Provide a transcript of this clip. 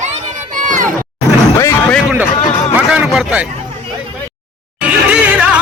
పైకి పైకుండు మకానికి పడతాయి.